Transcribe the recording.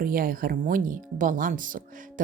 Сприяє гармонії, балансу та